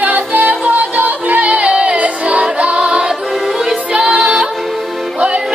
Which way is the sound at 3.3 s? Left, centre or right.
Centre.